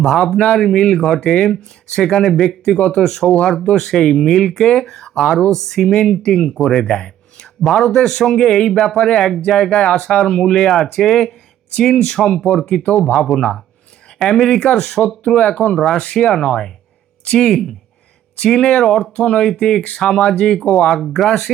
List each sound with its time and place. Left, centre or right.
0.0 s speech: centre
2.2 s speech: centre
2.7 s speech: centre
5.9 s speech: centre
18.3 s speech: left
19.1 s speech: left